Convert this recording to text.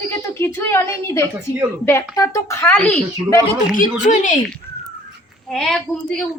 থেকে তো কিছুই আনেনি দেখছি। ব্যাগটা তো খালি, ব্যাগে তো কিচ্ছুই নেই। হ্যাঁ, ঘুম থেকে।